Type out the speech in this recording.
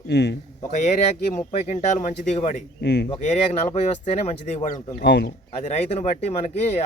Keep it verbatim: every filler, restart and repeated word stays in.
ఉమ్, ఒక ఏరియాకి ముప్పై క్వింటాలు మంచి దిగుబడి, ఉమ్, ఒక ఏరియాకి నలభై వస్తేనే మంచి దిగుబడి ఉంటుంది. అవును. అది రైతును బట్టి మనకి.